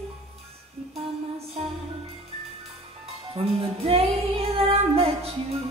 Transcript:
Be by my side. From the day that I met you.